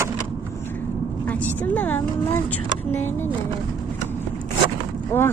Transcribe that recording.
Açtım da ben bunların çöplerini nereye? Oh.